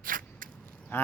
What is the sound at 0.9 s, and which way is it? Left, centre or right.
Duck, left.